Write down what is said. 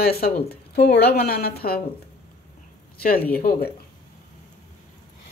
ऐसा बोलते, थोड़ा बनाना था बोलते। चलिए हो गया।